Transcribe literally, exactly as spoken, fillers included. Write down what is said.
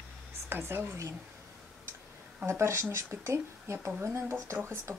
Сказав він. Але перш ніж піти, я повинен був трохи спокійно.